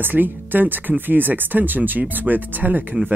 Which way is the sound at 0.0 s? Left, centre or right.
Right.